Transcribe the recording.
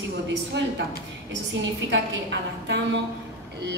Disuelta. Eso significa que adaptamos